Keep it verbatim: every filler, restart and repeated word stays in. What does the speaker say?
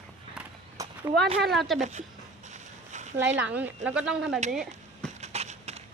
หรือว่าถ้าเราจะแบบ ไหลหลังเนี่ยเราก็ต้องทำแบบนี้